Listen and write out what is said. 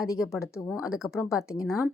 அதிகப்படுத்துவோம். அதுக்கப்புறம் பார்த்திங்கன்னா.